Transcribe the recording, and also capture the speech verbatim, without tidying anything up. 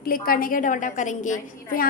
Click करने के बाद डबल टैप करेंगे। फिर यहाँ।